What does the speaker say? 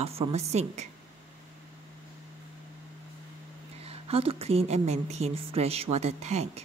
From a sink. How to clean and maintain freshwater tank.